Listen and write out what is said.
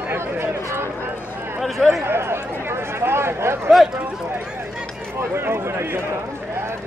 Fighters ready? Fight! Oh, when I jumped on?